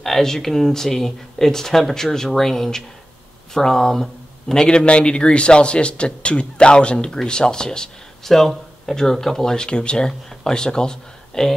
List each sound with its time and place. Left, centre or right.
0.0 s speech: centre
4.6 s a man's voice: left
8.3 s speech: centre